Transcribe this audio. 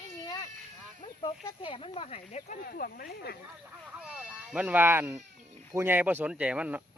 เนี่ยมันตกกระแถมันบ่ใหายเด็กก็ถ่วงมันเลยหาย มันว่าอั่นผู้ใหญ่บ่สนใจมันเนาะ